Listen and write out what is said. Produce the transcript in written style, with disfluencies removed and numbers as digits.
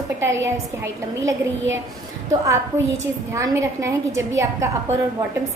दुपट्टा लिया है उसकी हाइट लंबी लग रही है। तो आपको ये चीज़ ध्यान में रखना है कि जब भी आपका अपर और बॉटम।